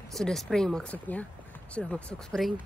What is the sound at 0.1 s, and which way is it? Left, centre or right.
Speech, centre.